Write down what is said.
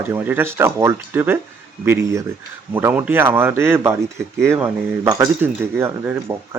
মাঝে মাঝে এটা সেটা হল্ট দেবে, বেরিয়ে যাবে। মোটামুটি আমাদের বাড়ি থেকে মানে বাঘাযতীন থেকে আমাদের বকখালি।